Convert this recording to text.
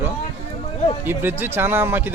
ఈ బ్రిడ్జ్ చాలా మాకు.